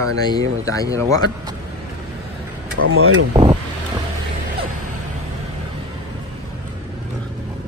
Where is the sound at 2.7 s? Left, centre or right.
Right.